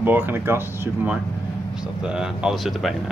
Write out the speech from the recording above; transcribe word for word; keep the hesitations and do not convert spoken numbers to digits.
Borg in de kast, super mooi. Dus dat, uh, alles zit erbij in.